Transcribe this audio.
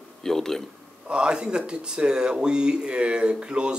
Your dream? I think that it's we close.